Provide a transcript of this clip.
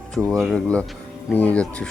চোয়ার এগুলো নিয়ে যাচ্ছে।